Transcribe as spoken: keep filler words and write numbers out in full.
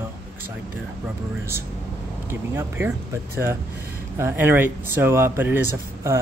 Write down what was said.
Looks like the rubber is giving up here, but uh, uh, at any rate, so uh, but it is a uh,